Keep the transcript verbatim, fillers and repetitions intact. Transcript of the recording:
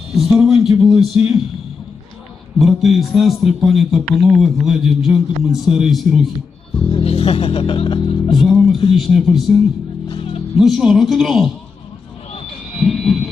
Здоровенькі були всі, брати і сестри, пані та панове, леді, джентльмен, сери і сірухи. З вами Механічний апельсин. Ну що, рок-н-рол!